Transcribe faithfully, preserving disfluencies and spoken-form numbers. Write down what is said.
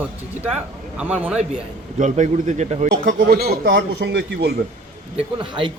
হচ্ছে, যেটা আমার মনে হয় বেআইনি। জলপাইগুড়িতে যেটা হয়েছে, রক্ষা কবচ প্রত্যাহার প্রসঙ্গে কি বলবেন? দেখুন, হাই।